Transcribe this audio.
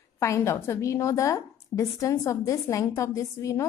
Find out. So we know the distance of this, length of this we know.